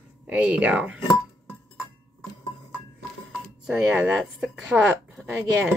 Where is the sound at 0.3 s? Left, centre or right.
Centre.